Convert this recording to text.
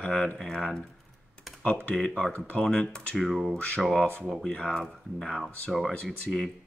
Ahead and update our component to show off what we have now. So as you can see,